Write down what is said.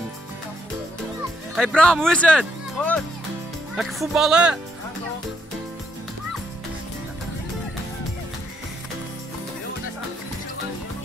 Hey Bram, hoe is het? Goed. Lekker voetballen?